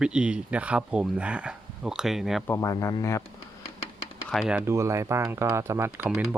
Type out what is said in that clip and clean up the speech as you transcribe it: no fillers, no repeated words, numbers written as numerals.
ไปอีกนะครับผมนะฮะโอเคนะครับประมาณนั้นนะครับ ใครอยากดูอะไรบ้างก็สามารถคอมเมนต์บอก